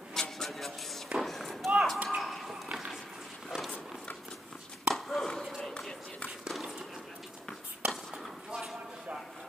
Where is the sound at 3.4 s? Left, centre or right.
Centre.